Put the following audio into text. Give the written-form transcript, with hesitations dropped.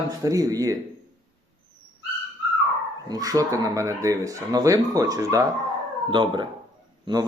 Старі є. Ну що ти на мене дивишся? Новим хочеш, да? Добре.